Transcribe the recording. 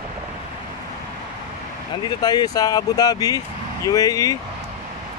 Nandito tayo sa Abu Dhabi, UAE.